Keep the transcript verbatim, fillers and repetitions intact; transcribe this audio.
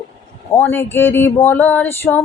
অনেকেরই বলার।